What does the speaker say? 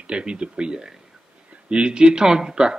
Ta vie de prière. Il est étendu par